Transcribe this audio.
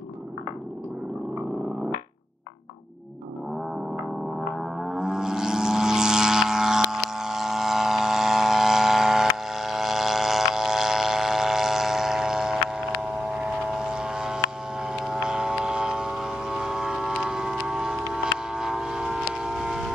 (no speech)